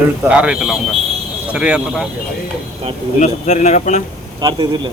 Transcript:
Car ಐತಲ್ಲ ಅವಂಗ ಸರಿ ಆತಲ್ಲ. ಸರಿ ನಾಗಪ್ಪಣ್ಣ, ಕಾರ್ ತೆಗೆದಿಲ್ಲ.